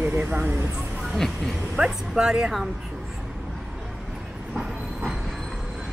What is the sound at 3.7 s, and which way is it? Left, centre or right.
Vehicle, centre.